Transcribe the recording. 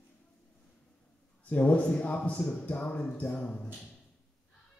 So yeah, what's the opposite of down and down?